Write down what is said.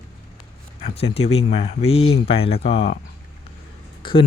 ครับเส้นที่วิ่งมาวิ่งไปแล้วก็ ขึ้น